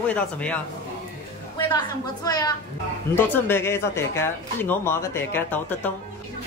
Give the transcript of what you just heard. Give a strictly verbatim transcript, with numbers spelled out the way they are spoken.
味道怎么样？味道很不错呀。你都准备个一只蛋糕，比我买个蛋糕多得多。